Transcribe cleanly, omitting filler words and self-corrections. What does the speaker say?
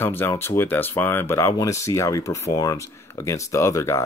Comes down to it, that's fine. But I want to see how he performs against the other guy.